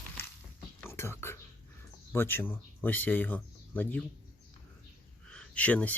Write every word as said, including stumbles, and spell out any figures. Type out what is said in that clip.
Так, бачимо, ось я його надів. Ще не.